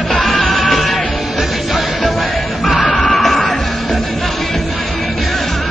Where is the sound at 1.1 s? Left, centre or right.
Centre.